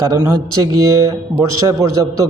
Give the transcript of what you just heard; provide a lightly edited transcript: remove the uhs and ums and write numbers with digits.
কারণ হচ্ছে গিয়ে বর্ষায় পর্যাপ্ত।